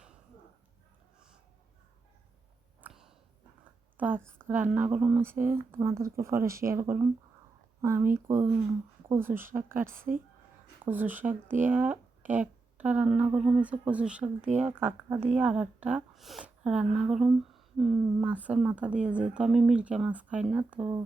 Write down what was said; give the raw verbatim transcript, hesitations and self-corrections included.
তো আজ রান্না করুম হয়েছে, তোমাদেরকে পরে শেয়ার করুম। আমি কচুর শাক কাটছি, কচুর শাক দিয়ে একটা রান্না করুম হয়েছে, কচুর শাক দিয়ে কাঁকড়া দিয়ে, আর একটা রান্না করুম মাছের মাথা দিয়ে। যেহেতু আমি মিরকা মাছ খাই না, তো।